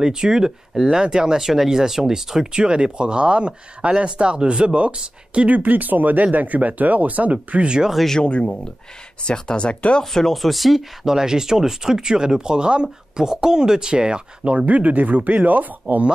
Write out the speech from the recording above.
L'étude, l'internationalisation des structures et des programmes, à l'instar de The Box, qui duplique son modèle d'incubateur au sein de plusieurs régions du monde. Certains acteurs se lancent aussi dans la gestion de structures et de programmes pour compte de tiers, dans le but de développer l'offre en